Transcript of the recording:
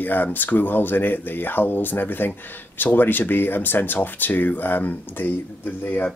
Screw holes in it, the holes and everything. It's all ready to be sent off to the